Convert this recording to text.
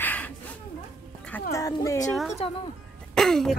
가짜인데요. 꽃이 이쁘잖아.